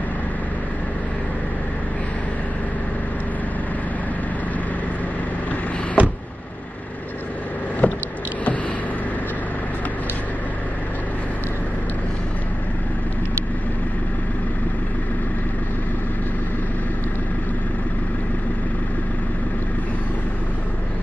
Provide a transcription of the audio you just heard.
(no speech)